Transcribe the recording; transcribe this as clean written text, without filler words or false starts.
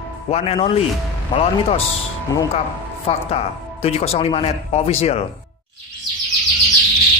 One and only, melawan mitos, mengungkap fakta. 705 Net Official.